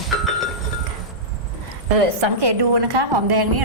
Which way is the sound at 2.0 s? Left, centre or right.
Right.